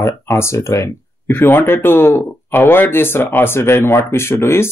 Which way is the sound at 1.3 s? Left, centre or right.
Left.